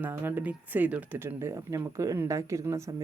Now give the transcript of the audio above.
അങ്ങോട്ട് മിക്സ് ചെയ്ത് കൊടുത്തിട്ടുണ്ട്. അപ്പം നമുക്ക് ഉണ്ടാക്കിയെടുക്കുന്ന സമയത്ത്.